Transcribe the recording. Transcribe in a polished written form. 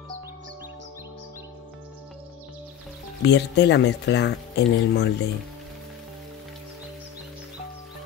Vierte la mezcla en el molde.